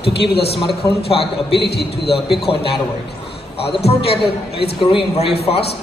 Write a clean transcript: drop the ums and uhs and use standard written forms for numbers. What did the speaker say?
To give the smart contract ability to the Bitcoin network. The project is growing very fast.